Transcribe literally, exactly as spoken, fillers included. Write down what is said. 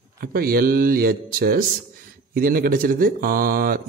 அப்போ எல்ஹெச்எஸ் இது என்ன கிடைச்சிருது? ஆர்.